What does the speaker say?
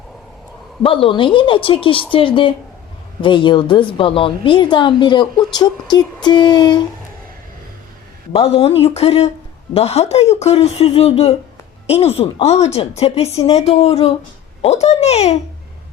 Balonu yine çekiştirdi ve yıldız balon birdenbire uçup gitti. Balon yukarı, daha da yukarı süzüldü. En uzun ağacın tepesine doğru. O da ne?